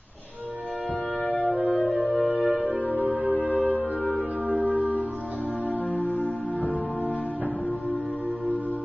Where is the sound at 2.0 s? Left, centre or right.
Centre.